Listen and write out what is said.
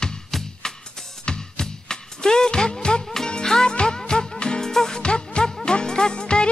दिल धक धक, हाँ धक धक, उफ धक धक धक धक।